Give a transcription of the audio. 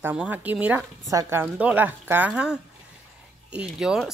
Estamos aquí, mira, sacando las cajas. Y yo